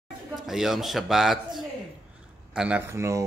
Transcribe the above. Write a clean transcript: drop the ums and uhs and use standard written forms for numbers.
היום שבת, אנחנו.